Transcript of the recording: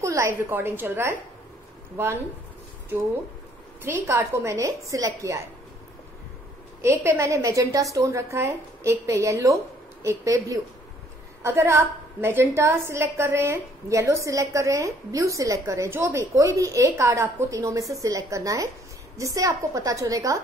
Live recording चल रहा है। 1 2 3 कार्ड को मैंने सिलेक्ट किया है। एक पे मैंने मैजेंटा स्टोन रखा है, एक पे येलो, एक पे ब्लू। अगर आप मैजेंटा सिलेक्ट कर रहे हैं, येलो सिलेक्ट कर रहे हैं, ब्लू सिलेक्ट कर रहे हैं, जो भी कोई भी एक कार्ड आपको तीनों में से सिलेक्ट करना है, जिससे आपको पता चलेगा।